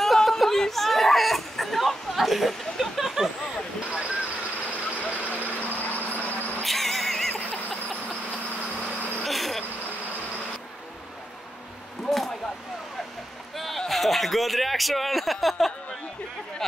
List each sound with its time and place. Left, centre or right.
0.0 s chatter: centre
4.9 s vehicle: left
6.6 s neigh: centre
7.9 s vehicle: left
9.2 s vehicle: centre
13.6 s a sound: centre